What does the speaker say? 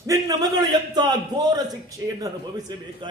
ನಿನ್ನ ಮಗಳು ಎಂಥ ಘೋರ ಶಿಕ್ಷೆಯನ್ನು ಅನುಭವಿಸಬೇಕಾಯಿತು.